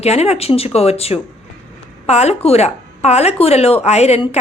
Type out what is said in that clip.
రక్షించుకోవచ్చు. పాలకూరలో ఐరన్,